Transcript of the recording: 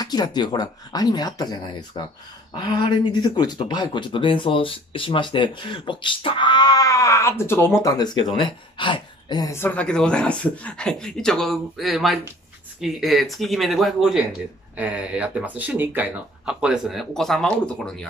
アキラっていうほら、アニメあったじゃないですか。あれに出てくるちょっとバイクをちょっと連想しまして、もう来たーってちょっと思ったんですけどね。はい。それだけでございます。はい。一応、毎月、月決めで550円で、やってます。週に1回の発行ですね。お子様おるところには。